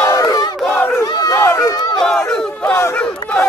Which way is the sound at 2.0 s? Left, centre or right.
Centre.